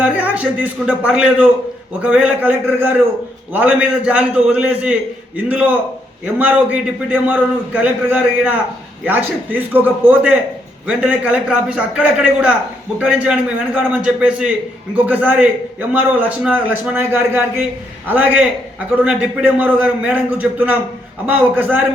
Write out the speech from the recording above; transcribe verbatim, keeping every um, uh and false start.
గారు యాక్షన్ తీసుకుంటే పర్లేదు. ఒకవేళ కలెక్టర్ గారు వాళ్ళ మీద జాలితో వదిలేసి ఇందులో ఎంఆర్ఓకి, డిప్యూటీ ఎంఆర్ఓను కలెక్టర్ గారు యాక్షన్ తీసుకోకపోతే వెంటనే కలెక్టర్ ఆఫీస్ అక్కడక్కడే కూడా ముట్టడించడానికి మేము వెనకాడమని చెప్పేసి ఇంకొకసారి ఎంఆర్ఓ లక్ష్మణ లక్ష్మణనాయక్ గారి గారికి, అలాగే అక్కడున్న డిప్యూటీ ఎంఆర్ఓ గారు మేడంకు చెప్తున్నాం. అమ్మా, ఒక్కసారి.